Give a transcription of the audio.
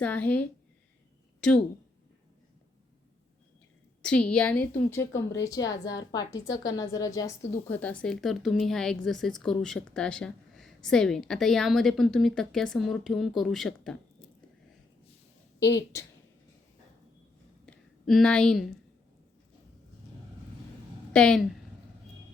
आहे. 2, 3. याने तुमचे कमरेचे आजार, पाठीचा कणा जरा जास्त दुखत असेल तर तुम्ही ह्या एक्झरसाईज करू शकता अशा. 7. आता यामध्ये पण तुम्ही तक्क्यासमोर ठेवून करू शकता. 8, 9, 10.